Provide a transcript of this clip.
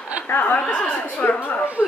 Tak, orang kan suka suara.